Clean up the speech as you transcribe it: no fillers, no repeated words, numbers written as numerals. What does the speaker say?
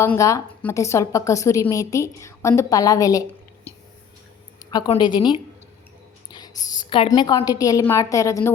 ಲವಂಗ ಮತ್ತು ಸ್ವಲ್ಪ ಕಸೂರಿ ಮೇಥಿ, ಒಂದು ಪಲಾವ್ ಎಲೆ ಹಾಕ್ಕೊಂಡಿದ್ದೀನಿ. ಕಡಿಮೆ ಕ್ವಾಂಟಿಟಿಯಲ್ಲಿ ಮಾಡ್ತಾ ಇರೋದ್ರಿಂದ.